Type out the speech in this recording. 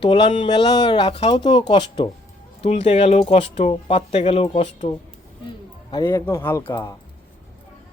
তোলান মেলা রাখাও তো কষ্ট, তুলতে গেলেও কষ্ট, পাততে গেলেও কষ্ট। আর এই একদম হালকা।